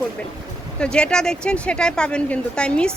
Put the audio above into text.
করবেন। তো যেটা দেখছেন সেটাই পাবেন কিন্তু, তাই মিস।